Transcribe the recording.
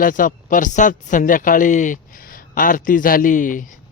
प्रसाद संध्याकाळी आरती झाली.